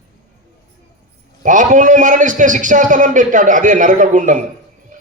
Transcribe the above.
పాపంలో మరణిస్తే శిక్షాస్థలం పెట్టాడు, అదే నరకగుండము.